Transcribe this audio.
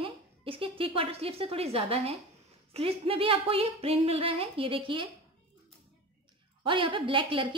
इसकी 3/4 स्लीव से थोड़ी ज़्यादा है। स्लीव में भी आपको ये प्रिंट मिल रहा है, ये देखिए, और यहाँ पे ब्लैक कलर की।